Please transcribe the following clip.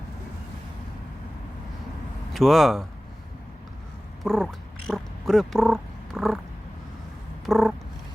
좋아. 뿌르륵, 뿌르륵, 그래, 뿌르륵, 뿌르륵, 뿌르륵.